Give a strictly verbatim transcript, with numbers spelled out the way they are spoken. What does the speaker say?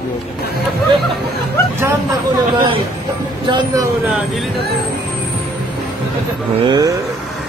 Jam na ko na, bay. Jam na ko na. Dili na ko. Eh.